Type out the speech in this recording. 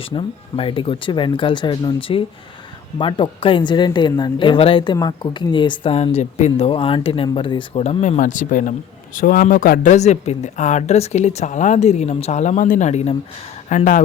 బయటికి వచ్చి వెనకాల సైడ్ నుంచి. బట్ ఒక్క ఇన్సిడెంట్ ఏంటంటే, ఎవరైతే మాకు కుకింగ్ చేస్తా అని చెప్పిందో ఆంటీ నెంబర్ తీసుకోవడం మేము మర్చిపోయినాం. సో ఆమె ఒక అడ్రస్ చెప్పింది. ఆ అడ్రస్కి వెళ్ళి చాలా తిరిగినాం, చాలామందిని అడిగినాం. అండ్ ఆ